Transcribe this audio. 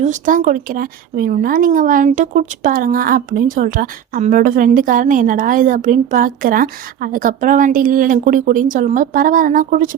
Juice தான் குடிக்கிறேன், வேணும்னா நீங்கள் வந்துட்டு குடிச்சு பாருங்க அப்படின்னு சொல்கிறான். நம்மளோட ஃப்ரெண்டுக்காரன் என்னடா இது அப்படின்னு பார்க்குறான். அதுக்கப்புறம் வந்துட்டு இல்லை குடி குடின்னு சொல்லும்போது பரவாயில்லனா குடிச்சு.